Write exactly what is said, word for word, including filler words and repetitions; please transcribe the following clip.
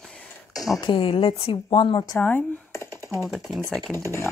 Okay, let's see one more time all the things I can do now.